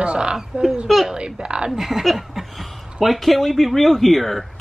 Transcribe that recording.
This off. This is really bad. Why can't we be real here?